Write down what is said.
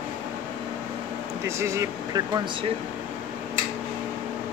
This is the frequency.